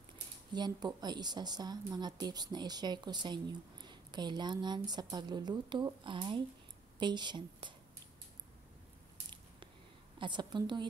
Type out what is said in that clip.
Yan po ay isa sa mga tips na i-share ko sa inyo. Kailangan sa pagluluto ay patient. At sa puntong